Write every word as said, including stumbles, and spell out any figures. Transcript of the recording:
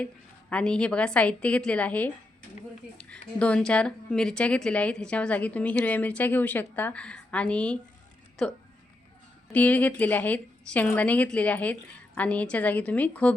आणि हे बघा, साहित्य घेतलेलं आहे. दोन चार मिरच्या घेतलेल्या आहेत, ह्याच्या जागी तुम्ही हिरव्या मिरच्या घेऊ शकता. आणि तो तीळ घेतलेले आहेत, शेंगदाणे घेतलेले आहेत आणि याच्या जागी तुम्ही खोब.